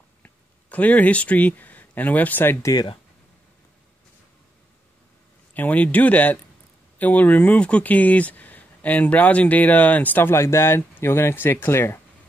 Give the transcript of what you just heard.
Clear history and website data. And when you do that, it will remove cookies and browsing data and stuff like that. You're going to say clear.